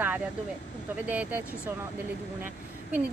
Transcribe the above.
Area dove appunto vedete ci sono delle dune. Quindi.